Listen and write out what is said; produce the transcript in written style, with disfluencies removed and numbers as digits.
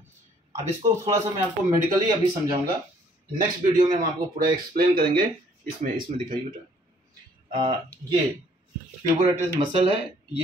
अब इसको थोड़ा सा मैं आपको मेडिकली अभी समझाऊंगा, नेक्स्ट वीडियो में हम आपको पूरा एक्सप्लेन करेंगे। इसमें दिखाइए बेटा, ये प्यूबोरेक्टलिस मसल है, ये।